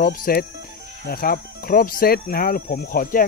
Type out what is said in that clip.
รบเซต นะครับ ครบเซตนะฮะผมขอแจ้ง